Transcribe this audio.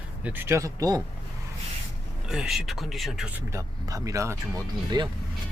네, 뒷좌석도 시트 컨디션 좋습니다. 밤이라 좀 어두운데요.